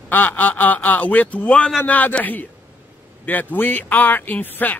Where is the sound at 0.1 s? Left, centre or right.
Left.